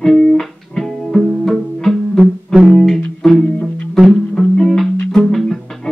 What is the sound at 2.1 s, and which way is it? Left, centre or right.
Music, centre.